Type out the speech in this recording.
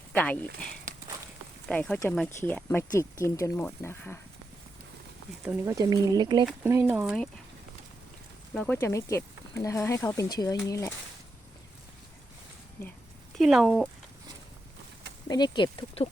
ไก่เขาจะมาเขี่ยมาจิกกินจนหมดนะคะ ตรงนี้ก็จะมีเล็กๆน้อยๆเราก็จะไม่เก็บนะคะ ให้เขาเป็นเชื้ออย่างนี้แหละ เนี่ยที่เรา ไม่ได้เก็บทุก